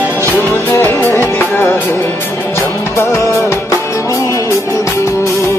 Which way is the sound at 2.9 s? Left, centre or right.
Left.